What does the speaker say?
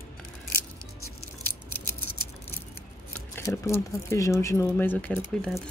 Quero plantar feijão de novo, mas eu quero cuidar.